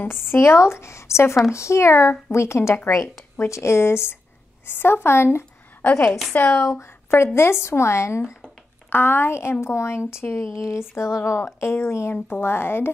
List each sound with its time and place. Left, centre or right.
0.0 s a woman's voice: left
6.3 s speech: left
6.6 s speech: left
8.9 s speech: left
10.3 s speech: left